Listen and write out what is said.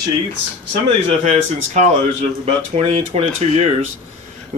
Sheets. Some of these I've had since college, of about 20, 22 years.